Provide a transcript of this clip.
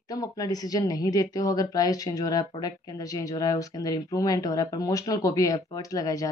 एकदम अपना डिसीजन नहीं देते हो। अगर प्राइस चेंज हो रहा है, प्रोडक्ट के अंदर चेंज हो रहा है, उसके अंदर इंप्रूवमेंट हो रहा है, प्रमोशनल को भी एफर्ट्स लगाए जा।